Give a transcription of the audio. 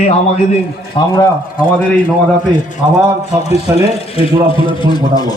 আমাকে দিন, আমরা আমাদের এই নওদাতে আবার 26 সালে এই জোড়া ফুলের ফুল ফোটাবো।